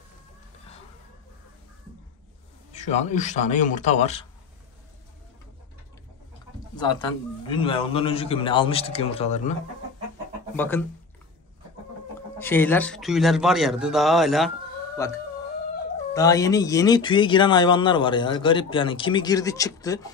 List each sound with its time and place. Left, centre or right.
2.8 s a man's voice: left
6.8 s speech: centre
10.5 s speech: centre
12.4 s speech: centre
15.0 s speech: centre